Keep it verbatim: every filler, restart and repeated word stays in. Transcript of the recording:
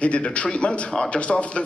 He did a treatment uh, just after the